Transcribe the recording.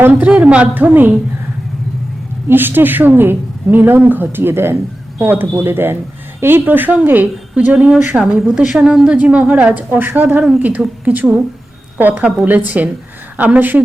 মন্ত্রের মাধ্যমেই ইষ্টের সঙ্গে মিলন ঘটিয়ে দেন, পথ বলে দেন। এই প্রসঙ্গে পূজনীয় স্বামী ভূতেশানন্দজি মহারাজ অসাধারণ কিছু কিছু কথা বলেছেন। আমরা।